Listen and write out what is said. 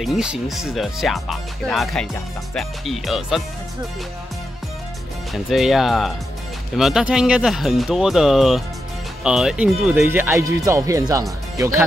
菱形式的下巴，给大家看一下，长这样，一二三，很特别哦。像这样，有没有？大家应该在很多的印度的一些 IG 照片上啊，有看。